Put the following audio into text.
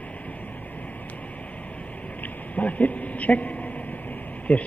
มาคิดเช็ค